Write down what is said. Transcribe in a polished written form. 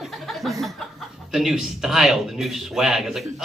The new style, the new swag. I was like,